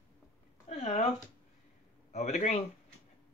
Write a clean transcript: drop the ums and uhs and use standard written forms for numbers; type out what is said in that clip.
Hello. Over the green.